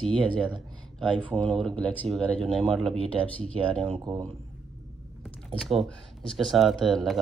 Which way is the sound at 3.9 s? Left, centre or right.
Centre.